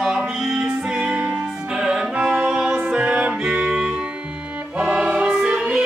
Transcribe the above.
Si zde na zemi.